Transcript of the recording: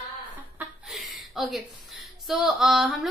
Okay, सो हम लोग।